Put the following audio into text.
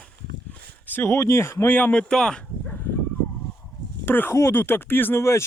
Сьогодні моя мета приходу так пізно ввечері.